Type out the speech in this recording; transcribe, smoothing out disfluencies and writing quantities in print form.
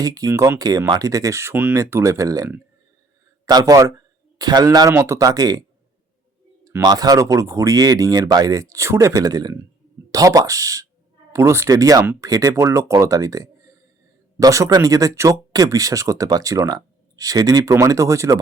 কিংকংকে মাটি থেকে শূন্যে তুলে ফেললেন। তারপর খেলনার মতো তাকে মাথার ওপর ঘুরিয়ে রিংয়ের বাইরে ছুঁড়ে ফেলে দিলেন। ধপাস! পুরো স্টেডিয়াম ফেটে পড়ল করতালিতে। দর্শকরা নিজেদের চোখকে বিশ্বাস করতে পারছিল না। সেদিনই প্রমাণিত হয়েছিল।